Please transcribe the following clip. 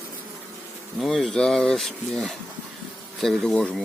Ну і зараз ми це відложимо.